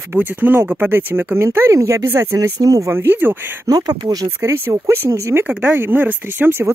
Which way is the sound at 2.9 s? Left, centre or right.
Right.